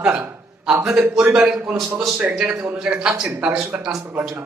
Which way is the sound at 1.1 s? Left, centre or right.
Centre.